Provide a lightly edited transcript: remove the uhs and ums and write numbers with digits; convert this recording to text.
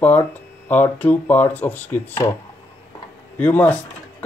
Part are two parts of skid. So you must